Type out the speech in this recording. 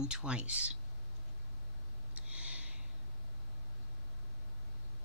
Twice.